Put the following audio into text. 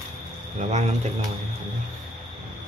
ระวังนำจักหน่อยนะครับ